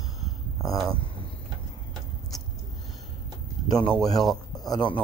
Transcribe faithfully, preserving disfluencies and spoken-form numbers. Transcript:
Uh, don't know what hell I don't know.